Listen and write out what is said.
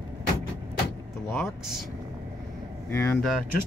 The locks. And just